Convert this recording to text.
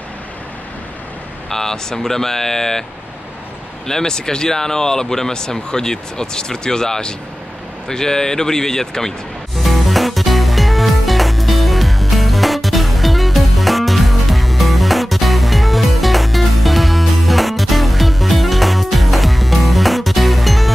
A sem budeme, nevím jestli každý ráno, ale budeme sem chodit od 4. září. Takže je dobrý vědět, kam jít.